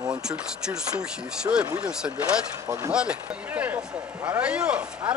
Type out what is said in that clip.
Он чуть-чуть сухий. И все, и будем собирать. Погнали.